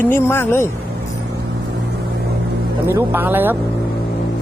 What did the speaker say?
นิ่มมากเลย แต่ไม่รู้ปลาอะไรครับ